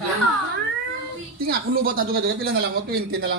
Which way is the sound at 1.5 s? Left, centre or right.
Right.